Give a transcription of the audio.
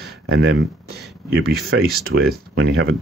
And then you'll be faced with, when you haven't